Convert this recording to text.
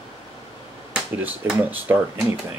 It won't start anything.